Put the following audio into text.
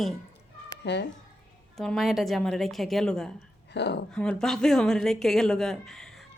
হ্যাঁ। তোমার মায়েরা যে আমার রেখে গেল গা, হ্যাঁ। আমার বাপেও আমার রেখে গেল গা।